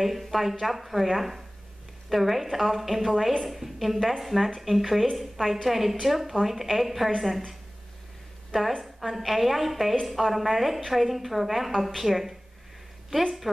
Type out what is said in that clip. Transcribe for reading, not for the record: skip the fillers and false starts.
By JobKorea, the rate of employees' investment increased by 22.8%. Thus, an AI-based automatic trading program appeared. This